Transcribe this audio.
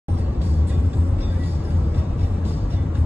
(no speech)